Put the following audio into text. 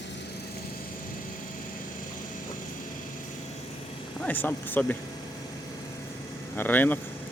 А і сам по собі ринок.